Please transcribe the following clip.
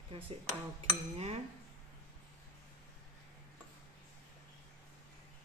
Kasih taugenya.